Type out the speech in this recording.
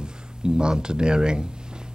Mountaineering.